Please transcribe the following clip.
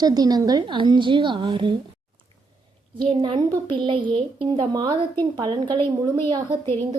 தினங்கள் 5, 6. என் அன்பு பிள்ளையே, இந்த மாதத்தின் பலன்களை முழுமையாக தெரிந்து.